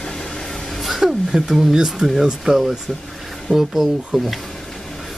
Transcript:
Этому места не осталось. Лопоухому.